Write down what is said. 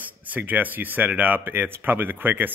Suggest you set it up. It's probably the quickest.